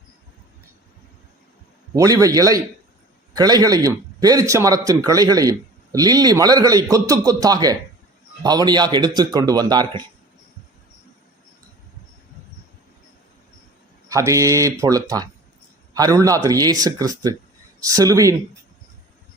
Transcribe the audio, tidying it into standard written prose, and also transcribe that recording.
ஒலிவ இலை கிளைகளையும் பேரிச்ச மரத்தின் கிளைகளையும் லில்லி மலர்களை கொத்து கொத்தாக பவனியாக எடுத்துக்கொண்டு வந்தார்கள். அதே போலத்தான் அருள்நாதர் இயேசு கிறிஸ்து சிலுவையின்